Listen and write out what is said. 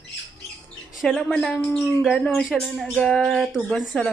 Siya lang man ang gano, siya lang nagatubang sa.